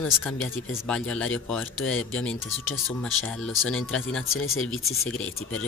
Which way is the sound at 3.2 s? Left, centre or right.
Centre.